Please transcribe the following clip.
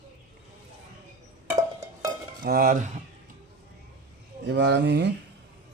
আর এবার আমি।